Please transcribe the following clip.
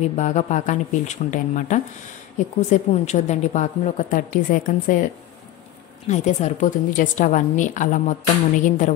బాగా పాకాన్ని పీల్చుకుంటాయి అన్నమాట. ఎక్కువసేపు ఉంచొద్దండి పాకంలో, ఒక 30 సెకండ్స్ అయితే సరిపోతుంది. జస్ట్ అవన్నీ అలా మొత్తం మునిగిన తర్వాత.